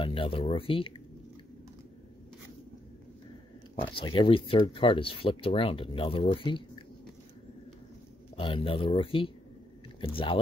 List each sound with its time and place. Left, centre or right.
0.0 s speech: left
3.8 s speech: centre
8.4 s speech: left